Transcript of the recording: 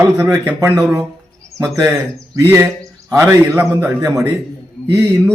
Taluk survey ಕೆಂಪಣ್ಣವರು ಮತ್ತು VA RI ಎಲ್ಲ ಬಂದು ಅಳತೆ ಮಾಡಿ ಈ 200.